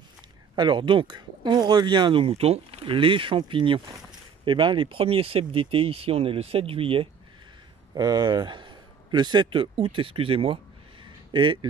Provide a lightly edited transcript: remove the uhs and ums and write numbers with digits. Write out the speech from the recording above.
Alors donc, on revient à nos moutons, les champignons. Eh bien, les premiers cèpes d'été, ici on est le 7 juillet, le 7 août, excusez-moi, et